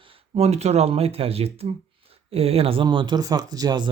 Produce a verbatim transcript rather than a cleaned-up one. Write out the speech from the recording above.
Monitör almayı tercih ettim. E, en azından monitörü farklı cihazlar.